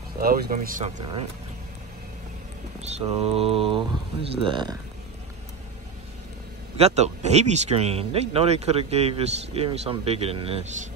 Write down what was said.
It's always gonna be something, right? So, what is that? We got the baby screen. They know they could have gave me something bigger than this.